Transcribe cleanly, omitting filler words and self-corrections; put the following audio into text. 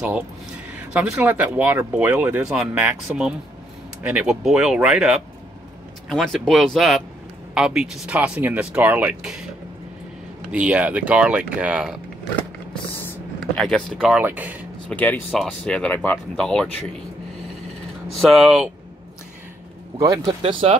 Salt. So I'm just going to let that water boil. It is on maximum, and it will boil right up. And once it boils up, I'll be just tossing in this garlic. The garlic, I guess the garlic spaghetti sauce there that I bought from Dollar Tree. So we'll go ahead and put this up.